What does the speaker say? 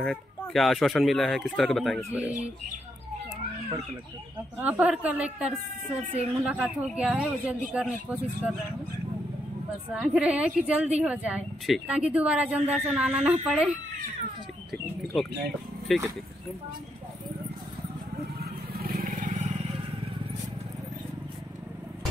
है, क्या आश्वासन मिला है, किस तरह का बताएंगे इस बारे में? अपर कलेक्टर सर से मुलाकात हो गया है, वो जल्दी करने की कोशिश कर रहे हैं। बस आग्रह है कि जल्दी हो जाए, ठीक, ताकि दोबारा जनदर्शन आना ना पड़े। ठीक ठीक ठीक, ओके, ठीक है, ठीक है।